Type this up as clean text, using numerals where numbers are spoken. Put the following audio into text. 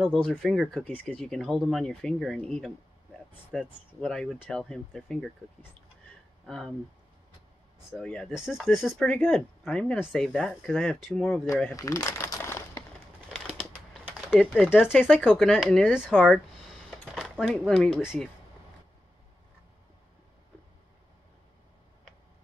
Those are finger cookies because you can hold them on your finger and eat them. That's what I would tell him. They're finger cookies. So yeah, this is pretty good. I'm gonna save that because I have two more over there I have to eat. It does taste like coconut and it is hard. Let me see.